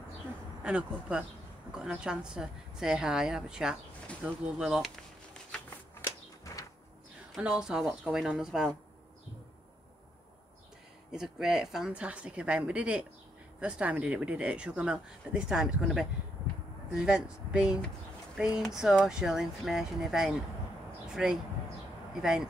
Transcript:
And a cuppa. I've got a chance to say hi and have a chat with those lovely lot. And also what's going on as well. It's a great, fantastic event. We did it, first time we did it at Sugar Mill, but this time it's going to be the event's Being Social Information Event, free event.